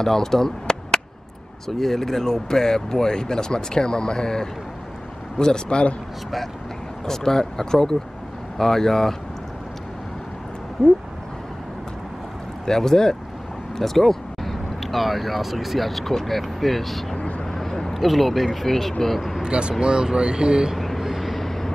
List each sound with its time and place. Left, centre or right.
0.0 s speech: centre
7.1 s speech: centre
10.8 s speech: centre
12.6 s speech: centre
17.1 s vehicle: left
17.5 s a sound: centre
17.9 s speech: centre
19.4 s speech: right
20.7 s vehicle: centre
21.0 s vehicle: centre